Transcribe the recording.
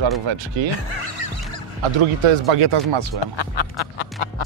Żaróweczki, a drugi to jest bagieta z masłem.